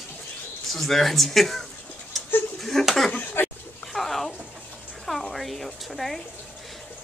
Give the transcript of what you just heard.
This was their idea. Hello. How are you today?